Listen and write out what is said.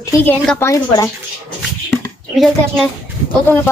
ठीक है, इनका पानी भी पड़ा है। अभी चलते हैं अपने तोतों के पास।